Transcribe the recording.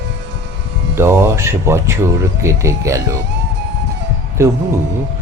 10 বছর কেটে গেল, তবু।